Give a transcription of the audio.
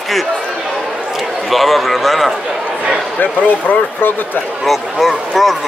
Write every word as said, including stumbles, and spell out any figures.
Za ova vremena. To je prvo pro, proguta. Pro, pro, pro,